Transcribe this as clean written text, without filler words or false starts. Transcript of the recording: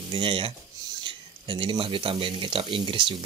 Intinya ya. Dan ini mah ditambahin kecap Inggris juga.